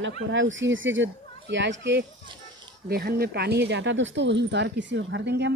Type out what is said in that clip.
हो रहा है उसी में से जो प्याज के बेहन में पानी है ज़्यादा दोस्तों, वही उतार के इसी में भर देंगे हम।